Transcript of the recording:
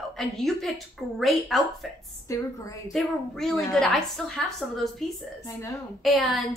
And you picked great outfits. They were great. They were really good. I still have some of those pieces. I know. And